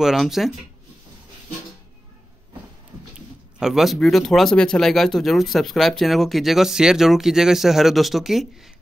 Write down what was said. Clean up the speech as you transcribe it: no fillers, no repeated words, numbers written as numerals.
आराम से। और बस वीडियो थोड़ा सा भी अच्छा लगेगा तो जरूर सब्सक्राइब चैनल को कीजिएगा, शेयर जरूर कीजिएगा, इससे हर दोस्तों की।